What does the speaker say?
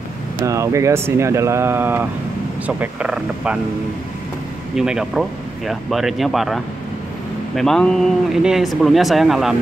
Nah, oke guys, ini adalah shockbreaker depan New Mega Pro ya, baretnya parah. Memang ini sebelumnya saya